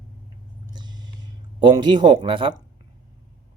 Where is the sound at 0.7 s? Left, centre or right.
Centre.